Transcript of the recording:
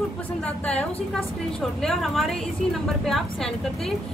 पसंद आता है उसी का स्क्रीनशॉट ले और हमारे इसी नंबर पे आप सेंड कर दें।